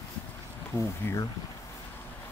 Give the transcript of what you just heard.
Pool here.